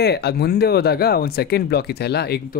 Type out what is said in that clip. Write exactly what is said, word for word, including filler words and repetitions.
ಅದು ಮುಂದೆ ಹೋದಾಗ ಒಂದು ಸೆಕೆಂಡ್ ಬ್ಲಾಕ್ ಇದೆಯಲ್ಲ, ಈಗ.